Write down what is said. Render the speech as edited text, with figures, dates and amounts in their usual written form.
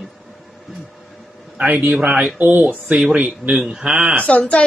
ID Line O Siri 15 สนใจ